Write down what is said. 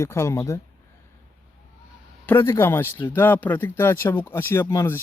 Kalmadı. Pratik amaçlı, daha pratik, daha çabuk aşı yapmanız için.